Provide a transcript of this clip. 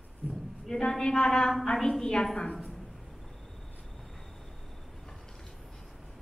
ユダネガラ・アディティヤさん。